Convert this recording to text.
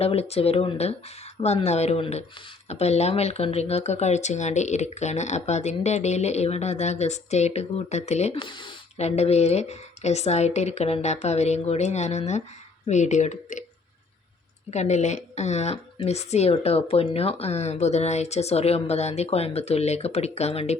വിളിച്ചവരുമുണ്ട്, വന്നവരുമുണ്ട്. അപ്പോൾ എല്ലാം welcome ഡ്രിങ്കൊക്കെ കഴിച്ചങ്ങാണ്ട് ഇരിക്കുകയാണ്. അപ്പോൾ അതിന്റെ ഇടയിൽ ഇവിടെ അതാ ഗസ്റ്റായിട്ട് കൂട്ടത്തിൽ രണ്ട് പേര് രസമായിട്ട് ഇരിക്കണുണ്ട്. അപ്പോൾ അവരെയും കൂടി ഞാനൊന്ന് വീഡിയോ എടുത്ത് കണ്ടില്ലേ. മിസ് ചെയ്യും കേട്ടോ. പൊന്നു ബുധനാഴ്ച, സോറി, 9-ാം തീയതി കോയമ്പത്തൂരിലേക്ക് പഠിക്കാൻ വേണ്ടി.